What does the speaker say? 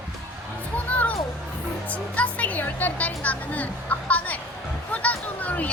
손으로 진짜 세게 10대를 때린다면은 아빠는 효자손으로.